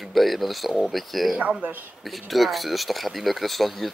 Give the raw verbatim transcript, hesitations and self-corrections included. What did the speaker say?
Bij en dan is het allemaal een beetje, Beetje anders. Een beetje druk. Dus dan gaat het niet lukken dat ze dan hier.